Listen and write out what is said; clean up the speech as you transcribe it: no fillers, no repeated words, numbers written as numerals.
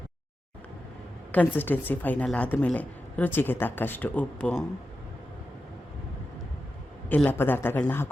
Consistency final ಆದಮೇಲೆ ರುಚಿಗೆ ತಕ್ಕಷ್ಟು ಉಪ್ಪು. ಎಲ್ಲ ಪದಾರ್ಥಗಳನ್ನ.